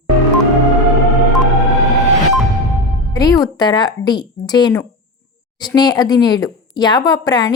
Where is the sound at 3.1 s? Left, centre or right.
Centre.